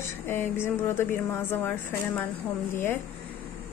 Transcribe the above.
Bizim burada bir mağaza var, Fenomen Home diye.